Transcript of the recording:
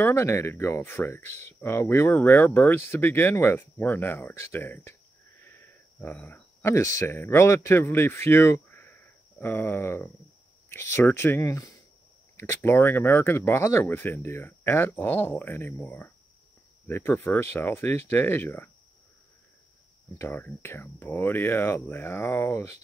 Exterminated Goa Freaks. We were rare birds to begin with. We're now extinct. I'm just saying, relatively few searching, exploring Americans bother with India at all anymore. They prefer Southeast Asia. I'm talking Cambodia, Laos,